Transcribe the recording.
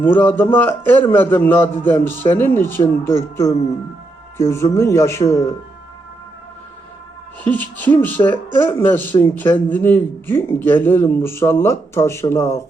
Muradıma ermedim nadidem, senin için döktüm gözümün yaşı. Hiç kimse övmesin kendini, gün gelir musallat taşına.